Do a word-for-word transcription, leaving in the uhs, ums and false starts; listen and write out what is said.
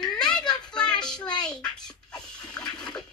Mega flashlight!